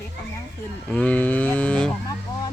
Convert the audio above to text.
เอาหยังขึ้น อืม ออกมาก่อน